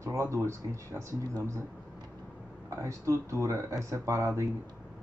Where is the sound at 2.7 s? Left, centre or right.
Right.